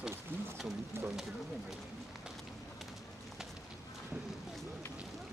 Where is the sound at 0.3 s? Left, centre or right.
Right.